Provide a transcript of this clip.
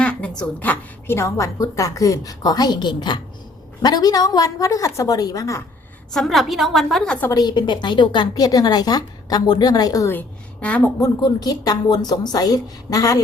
510 ค่ะ พี่น้องวันพุธกลางคืน ขอให้เฮงๆค่ะ มาดูพี่น้องวันพฤหัสบดีบ้างค่ะสำหรับพี่น้องวันพฤหัสบดีเป็นแบบไหนดูกันเครียดเรื่องอะไรคะกังวลเรื่องอะไรเอ่ยนะหมกมุ่นคุ้นคิดกังวลสงสัยนะคะ